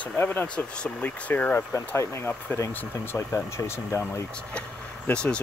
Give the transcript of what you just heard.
Some evidence of some leaks here. I've been tightening up fittings and things like that and chasing down leaks. This is